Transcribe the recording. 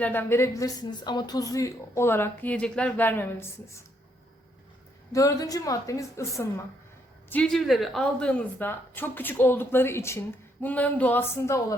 Verebilirsiniz ama tuzlu olarak yiyecekler vermemelisiniz. Dördüncü maddemiz ısınma. Civcivleri aldığınızda çok küçük oldukları için bunların doğasında olarak